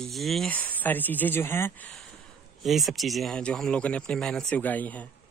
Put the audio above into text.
ये सारी चीज़ें जो हैं, यही सब चीज़ें हैं जो हम लोगों ने अपनी मेहनत से उगाई हैं।